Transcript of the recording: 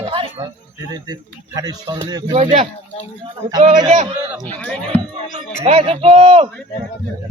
Tere te khari sorle.